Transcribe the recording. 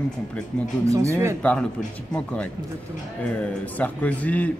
Complètement dominé par le politiquement correct. Exactement. Sarkozy.